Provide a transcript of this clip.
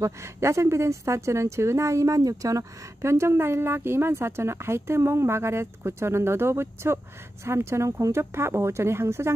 야생비덴스 4,000원, 전화 26,000원, 변종 라일락 24,000원, 하이트목 마가렛 9,000원, 너도부추 3,000원, 공주팝 5,000원, 향수장.